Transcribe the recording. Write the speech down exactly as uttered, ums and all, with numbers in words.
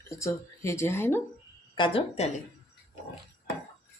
याचं हे जे आहे ना काजळ त्याले.